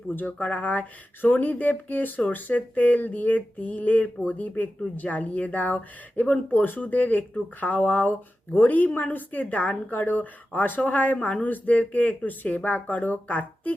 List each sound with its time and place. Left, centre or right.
0.2 s speech: left